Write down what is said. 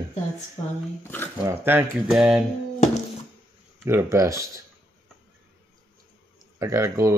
That's funny. Well, thank you, Dan. You're the best. I gotta glue.